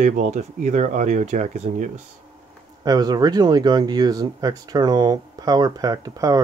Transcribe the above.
Disabled if either audio jack is in use. I was originally going to use an external power pack to power